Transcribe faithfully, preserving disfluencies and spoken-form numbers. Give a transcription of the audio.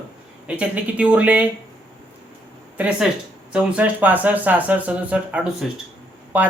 याच्यातले किती उरले? त्रेसष्ट, चौसष्ट, पासष्ट, सहासष्ट, सदुसष्ट, अडुसष्ट. पाच.